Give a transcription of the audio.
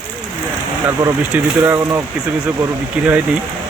তারপরও বৃষ্টির ভিতরে এখনও কিছু কিছু গরু বিক্রি হয়নি।